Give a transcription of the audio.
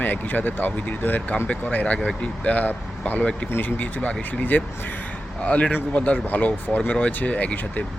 একই সাথে তাওহিদ হৃদয়ের কামব্যাক করা, এর আগে একটি ভালো একটি ফিনিশিং দিয়েছিল আগের সিরিজে। লিটন কুমার দাস ভালো ফর্মে রয়েছে, একই সাথে।